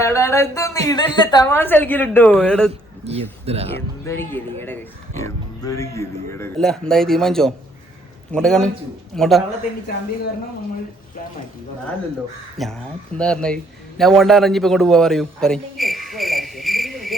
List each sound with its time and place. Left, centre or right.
0.0 s a woman's voice: centre
3.0 s speech: centre
4.0 s a woman's voice: centre
12.6 s a man's voice: centre